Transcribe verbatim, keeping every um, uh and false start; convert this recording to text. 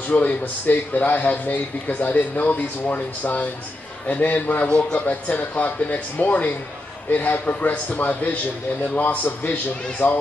Really a mistake that I had made because I didn't know these warning signs. And then when I woke up at ten o'clock the next morning, it had progressed to my vision, and then loss of vision is all.